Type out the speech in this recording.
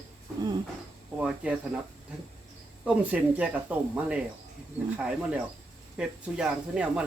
อืม เพราะว่าแกถนัดทั้งต้มเส้นแกก็ต้มมาแล้วขายมาแล้วเฮ็ดสุอยางสุแนวมา